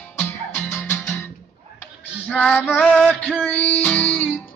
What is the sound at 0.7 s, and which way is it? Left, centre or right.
Music, left.